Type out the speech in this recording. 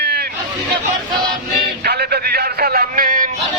খালেদা জিয়ার সালাম নিন।